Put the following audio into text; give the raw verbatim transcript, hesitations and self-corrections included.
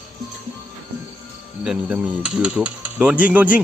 เดี๋ยวนี้ต้องมี YouTube โดนยิง โดนยิง